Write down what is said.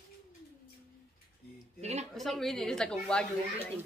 Sige na. For some reason, it's like a waggly thing.